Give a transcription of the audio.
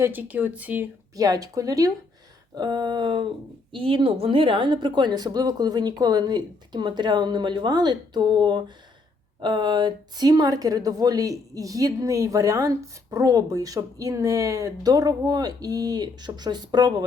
Тільки оці 5 кольорів. І, ну, вони реально прикольні, особливо коли ви ніколи таким матеріалом не малювали, то ці маркери доволі гідний варіант спроби, щоб і не дорого, і щоб щось спробувати.